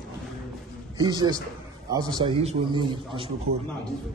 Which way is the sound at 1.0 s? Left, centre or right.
Centre.